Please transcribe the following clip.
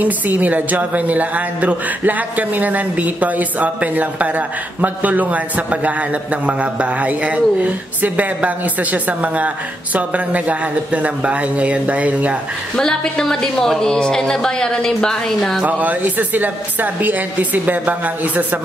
C, nila Joven, nila Andrew, lahat kami na nandito is open lang para magtulungan sa paghahanap ng mga bahay. And si Bebang, isa siya sa mga sobrang naghahanap na ng bahay ngayon dahil nga malapit na ma-demolish and nabayaran na yung bahay namin. Oo, isa sila sa BNT, si Bebang ang isa sa